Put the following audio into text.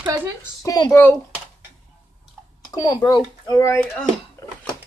Presents. Come on, bro. Come on, bro. All right.